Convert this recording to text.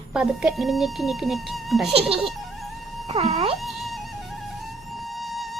പതുക്കെ ഇങ്ങനെ ഞെക്കി ഞെക്കി ഞെക്കി ഉണ്ടാക്കിയെടുക്കും.